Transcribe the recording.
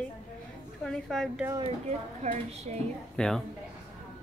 $25 gift card shape. Yeah.